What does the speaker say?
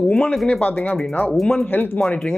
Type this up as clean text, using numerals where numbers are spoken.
உமனுக்குன்னே பார்த்தீங்க அப்படின்னா woman health monitoring.